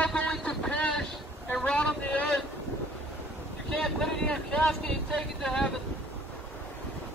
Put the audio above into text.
Going to perish and rot on the earth. You can't put it in your casket and take it to heaven.